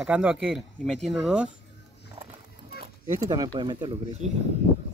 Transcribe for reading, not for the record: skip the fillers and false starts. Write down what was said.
Sacando aquel y metiendo dos. Este también puede meterlo, creo. Sí.